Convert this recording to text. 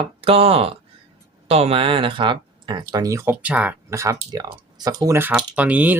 ก็ ต่อมานะครับตอนนี้ครบฉากนะครับ เดี๋ยวสักครู่นะครับ ตอนนี้